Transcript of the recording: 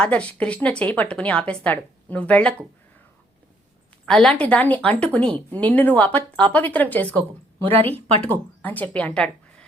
ఆదర్శ్ కృష్ణ చేయి పట్టుకుని ఆపేస్తాడు. నువ్వెళ్లకు, అలాంటి దాన్ని అంటుకుని నిన్ను నువ్వు అపవిత్రం చేసుకోకు, మురారి పట్టుకో అని చెప్పి అంటాడు.